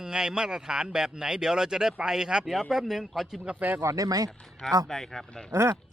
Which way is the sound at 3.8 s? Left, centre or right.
Right.